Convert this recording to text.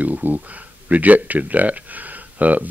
Who rejected that.